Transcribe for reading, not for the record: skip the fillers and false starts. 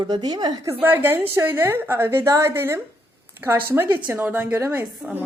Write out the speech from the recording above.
Burada değil mi? Kızlar gelin şöyle veda edelim. Karşıma geçin, oradan göremeyiz ama.